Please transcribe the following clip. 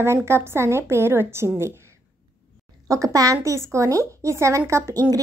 7 cups అనే పేరు వచ్చింది. ఒక ప్యాన్ తీసుకొని ఈ 7 కప్.